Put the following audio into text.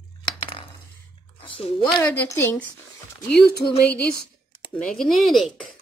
So what are the things used to make this magnetic?